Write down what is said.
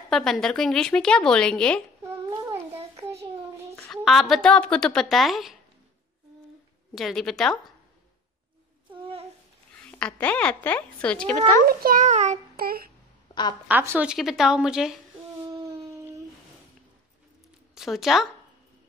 पर बंदर को इंग्लिश में क्या बोलेंगे? मम्मी, बंदर को इंग्लिश आप बताओ, आपको तो पता है, जल्दी बताओ। आता है, आता है, सोच के बताओ। क्या आता है? आप सोच के बताओ मुझे। सोचा?